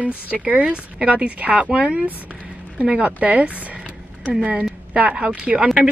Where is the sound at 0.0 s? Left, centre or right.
Right.